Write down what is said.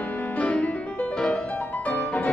(no speech)